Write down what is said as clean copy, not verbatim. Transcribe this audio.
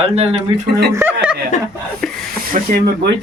હળદર ને મીઠું ને એવું ક્યાં છે? પછી એમાં ગોઈ.